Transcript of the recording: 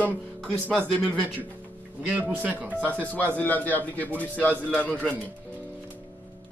Christmas 2028. Ou genyen l pou 5 an. Sa se sou azil la nou te aplike pou li, se azil la nou jwenn li.